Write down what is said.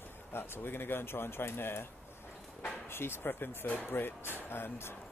That, so we're going to go and try and train there. She's prepping for Brits and